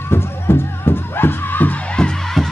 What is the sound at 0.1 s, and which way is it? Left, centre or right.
Music, left.